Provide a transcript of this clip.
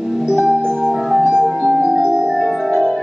(no speech)